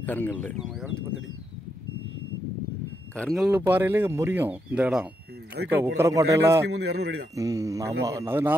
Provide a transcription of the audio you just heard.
கருங்கல். ஆமாம், 210 அடி. கருங்கல் பாறையிலே முறியும் இந்த இடம். உக்கரங்கோட்டையெல்லாம் வந்து 200 அடி தான். ஆமாம், அது நான்.